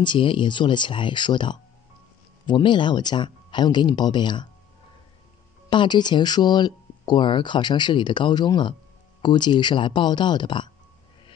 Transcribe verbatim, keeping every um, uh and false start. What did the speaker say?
杰也坐了起来，说道：“我妹来我家，还用给你报备啊？爸之前说果儿考上市里的高中了，估计是来报道的吧。”